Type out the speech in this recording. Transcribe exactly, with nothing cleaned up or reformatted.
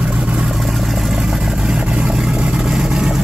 (no speech)